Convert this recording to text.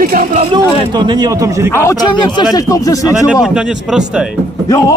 Říkám pravdu? Ne, to není o tom, že říkáš A o čem mě chceš teď přesvědčovat? Ale nebuď na ně sprostej. Jo?